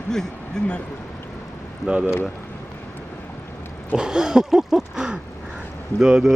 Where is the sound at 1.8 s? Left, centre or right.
Centre.